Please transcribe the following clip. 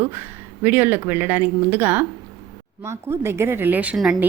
వీడియోలోకి వెళ్ళడానికి ముందుగా మాకు దగ్గర రిలేషన్ అండి.